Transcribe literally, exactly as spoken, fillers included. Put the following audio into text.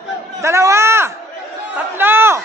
Dalawa! Tatlo!